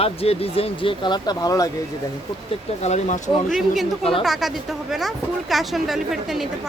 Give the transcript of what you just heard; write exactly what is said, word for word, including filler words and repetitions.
আর যে ডিজাইন, যে কালারটা ভালো লাগে, এই যে দেখেন, প্রত্যেকটা কালারই মার্শাল। অগ্রিম কিন্তু কোনো টাকা দিতে হবে না, full cash on ডেলিভারিতে নিতে।